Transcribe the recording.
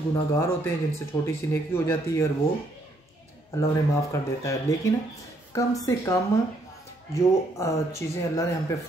गुनाहगार होते हैं जिनसे छोटी सी नेकी हो जाती है और वो अल्लाह उन्हें माफ़ कर देता है। लेकिन कम से कम जो चीज़ें अल्लाह ने हम पे।